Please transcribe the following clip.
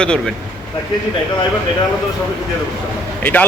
ধরবেন? না, কেজি না, এটা লাইভ, এটা আলাদা সবাইকে দিয়ে দেবো ইনশাআল্লাহ। এটা।